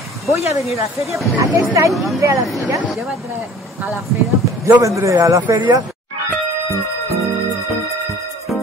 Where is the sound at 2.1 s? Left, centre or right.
Right.